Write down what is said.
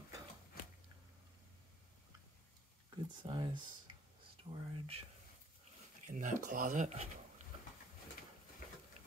Good size storage in that closet.